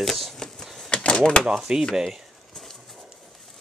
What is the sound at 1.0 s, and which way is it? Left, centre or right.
Speech, left.